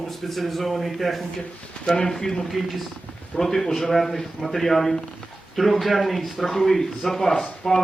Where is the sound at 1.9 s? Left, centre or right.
Centre.